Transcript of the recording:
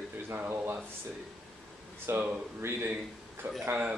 There's not a whole lot to see. So reading kind of.